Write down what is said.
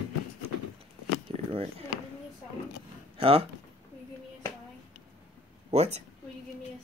Here, wait. Will you give me a sign? Huh? Will you give me a sign? What? Will you give me a